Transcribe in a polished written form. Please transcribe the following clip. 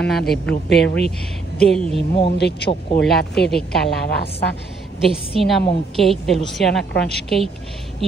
De blueberry, de limón, de chocolate, de calabaza, de cinnamon cake, de Luciana Crunch Cake. Y